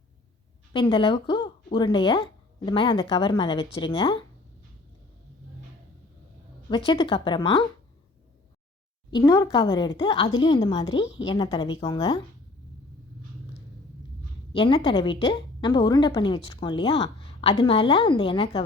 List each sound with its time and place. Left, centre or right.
0.7 s a woman's voice: left
6.7 s a woman's voice: left
9.0 s a woman's voice: centre
11.0 s a woman's voice: left
11.3 s a woman's voice: centre
14.5 s a woman's voice: left